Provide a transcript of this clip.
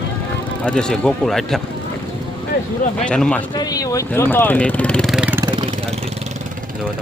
આજે છે ગોકુળ આઠમ, જન્માષ્ટમી. જન્માષ્ટમીની એટલી બધી ટ્રાફિક થઈ ગઈ છે આજે. જો.